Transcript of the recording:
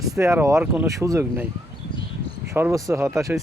আর হওয়ার কোনো সুযোগ নেই। সর্বোচ্চ হতাশ।